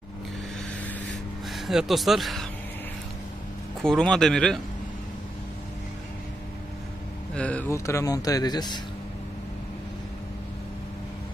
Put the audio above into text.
Evet dostlar, koruma demiri Vultur'a monte edeceğiz.